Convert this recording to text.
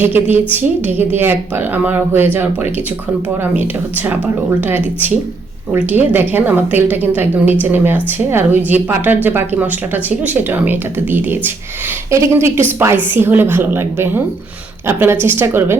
ঢেকে দিয়েছি। ঢেকে দিয়ে একবার আমার হয়ে যাওয়ার পরে কিছুক্ষণ পর আমি এটা হচ্ছে আবার উল্টায় দিচ্ছি। উল্টিয়ে দেখেন আমার তেলটা কিন্তু একদম নিচে নেমে আছে। আর ওই যে পাটার যে বাকি মশলাটা ছিল সেটাও আমি এটাতে দিয়ে দিয়েছি। এটা কিন্তু একটু স্পাইসি হলে ভালো লাগবে, হ্যাঁ, আপনারা চেষ্টা করবেন।